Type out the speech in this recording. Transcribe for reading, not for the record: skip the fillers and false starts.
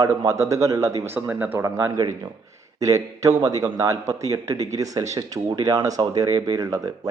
മദതുകളുള്ള ദിവസം തന്നെ തുടങ്ങാൻ കഴിഞ്ഞു. ഇതിലേറ്റവും അധികം 48 ഡിഗ്രി സെൽഷ്യസ് ചൂടിലാണ് സൗദി അറേബ്യയിലുള്ളത്.